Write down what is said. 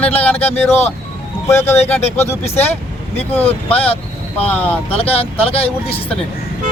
ఇట్లా కనుక మీరు 31,000 కంటే ఎక్కువ చూపిస్తే మీకు తలకాయ కూడా తీసిస్తాను నేను.